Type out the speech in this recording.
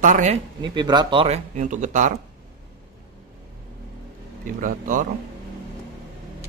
Getarnya, ini vibrator ya, ini untuk getar. Vibrator.